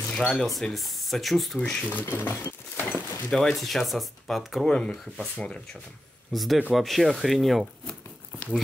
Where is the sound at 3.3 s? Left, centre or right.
Centre.